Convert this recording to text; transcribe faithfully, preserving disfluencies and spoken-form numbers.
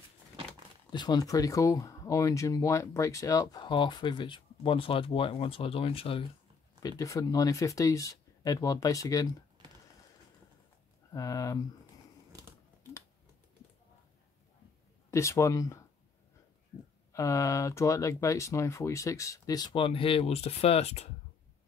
This one's pretty cool. Orange and white breaks it up. Half of it's one side's white and one side's orange, so a bit different. nineteen fifties, Edward base again. Um, this one, uh, dry leg base, nine forty-six. This one here was the first